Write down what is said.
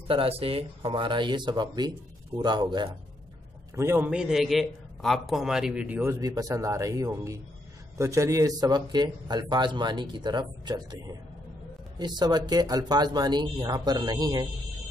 इस तरह से हमारा ये सबक भी पूरा हो गया। मुझे उम्मीद है कि आपको हमारी वीडियोस भी पसंद आ रही होंगी। तो चलिए इस सबक के अल्फाज मानी की तरफ चलते हैं। इस सबक के अल्फाज मानी यहाँ पर नहीं है।